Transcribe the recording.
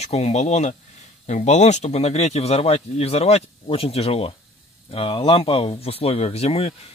Баллона. Баллон, чтобы нагреть и взорвать, очень тяжело. А лампа в условиях зимы.